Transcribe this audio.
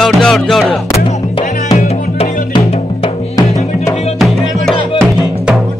ଯାଅ, ଯାଅ, ଯାଅ।